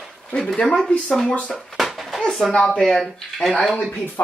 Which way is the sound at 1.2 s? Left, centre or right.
Left.